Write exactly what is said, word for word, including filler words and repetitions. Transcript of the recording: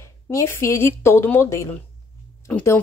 Minha filha, de todo modelo. Então,